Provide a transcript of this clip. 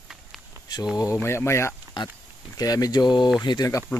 So maya maya at kaya medyo hindi nag-upload.